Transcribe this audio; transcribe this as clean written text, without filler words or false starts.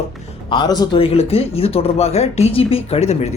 அரசு துறைகளுக்கு இது தொடர்பாக டிஜிபி கடிதம் எழுதி.